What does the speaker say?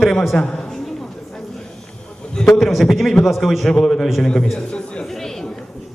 Утримався? Хто утримався? Підніміть, будь ласка, вище, щоб було видно лічильній комісії.